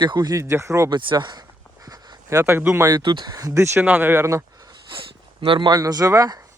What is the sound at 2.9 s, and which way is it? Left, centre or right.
Speech, right.